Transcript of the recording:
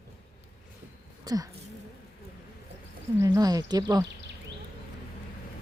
จ้ะ น้อยๆ ก็เก็บเอา